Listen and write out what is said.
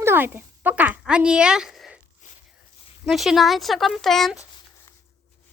Давайте, пока. А не. Начинается контент.